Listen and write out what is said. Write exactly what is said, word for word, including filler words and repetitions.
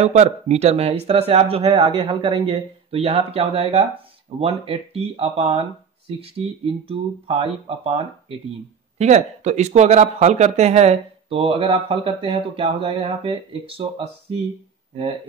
ऊपर मीटर में है। इस तरह से आप जो है आगे हल करेंगे तो यहाँ पे क्या हो जाएगा, one eighty upon sixty into five upon eighteen, ठीक है। तो इसको अगर आप हल करते हैं तो अगर आप हल करते हैं तो क्या हो जाएगा, यहाँ पे एक सौ अस्सी।